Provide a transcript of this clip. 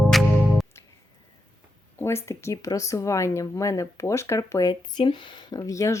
Ось такі просування в мене по шкарпетці. В'яжу.